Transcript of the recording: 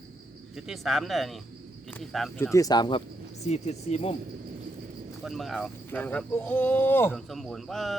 จุดที่สามเด้อนี่ จุดที่สาม จุดที่สามครับสี่ทิศสี่มุม คนเมืองเอา แม่นครับ โอ้ อุดมสมบูรณ์ว้า